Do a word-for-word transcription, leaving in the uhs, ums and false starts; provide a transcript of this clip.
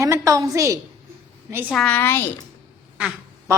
ให้มันตรงสิ ไม่ใช่ อ่ะ